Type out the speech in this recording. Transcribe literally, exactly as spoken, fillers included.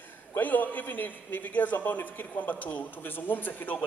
Kwa hiyo hivi ni, ni vigezo ambavyo nifikiri kwamba tu, tuvizungumze kidogo.